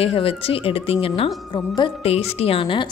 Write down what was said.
வேக வச்சு எடுத்தீங்கன்னா ரொம்ப டேஸ்டியான